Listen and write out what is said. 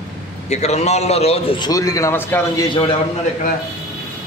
ఇక్కడ ఉన్న వాళ్ళు రోజు సూర్యుడికి నమస్కారం చేసేవాడు ఎవరున్నాడు ఇక్కడ?